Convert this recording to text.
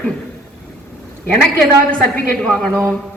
எனக்கு ஏதாவது சர்டிபிகேட் வாங்கணும்.